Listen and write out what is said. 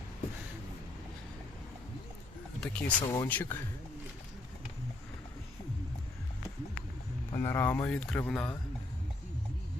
Такий салончик. Панорама відкривна.